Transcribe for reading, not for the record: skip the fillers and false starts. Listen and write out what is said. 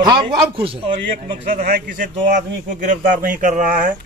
हाँ, अब खुश है। और एक मकसद है कि दो आदमी को गिरफ्तार नहीं कर रहा है।